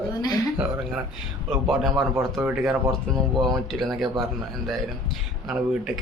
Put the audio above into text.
ഉറങ്ങണം. ഞാൻ പറഞ്ഞു പുറത്ത് വീട്ടിൽ കാരണം പുറത്തൊന്നും പോകാൻ പറ്റില്ല എന്നൊക്കെ പറഞ്ഞു. എന്തായാലും ഞങ്ങൾ വീട്ടിൽ.